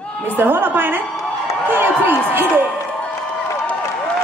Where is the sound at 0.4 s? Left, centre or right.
Right.